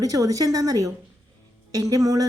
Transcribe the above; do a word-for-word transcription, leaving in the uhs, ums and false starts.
ചോദിച്ചെന്താണെന്നറിയോ? എന്റെ മോള്.